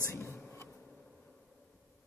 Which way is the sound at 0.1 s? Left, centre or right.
Left.